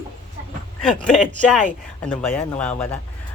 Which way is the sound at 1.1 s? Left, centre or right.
Centre.